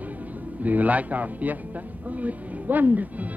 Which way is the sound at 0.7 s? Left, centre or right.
Right.